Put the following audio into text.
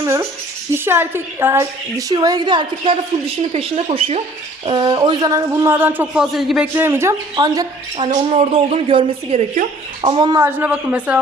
Dişi erkek, yani dişi yuvaya gidiyor, erkekler de full dişinin peşinde koşuyor. O yüzden hani bunlardan çok fazla ilgi bekleyemeyeceğim. Ancak hani onun orada olduğunu görmesi gerekiyor. Ama onun haricine bakın mesela.